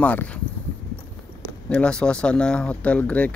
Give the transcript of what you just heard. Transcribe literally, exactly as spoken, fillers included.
Inilah suasana Hotel Greg.